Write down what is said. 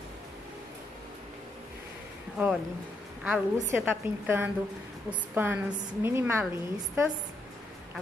Olha, a Lúcia tá pintando os panos minimalistas.